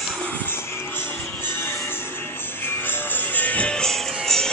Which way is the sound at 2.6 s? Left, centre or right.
Left.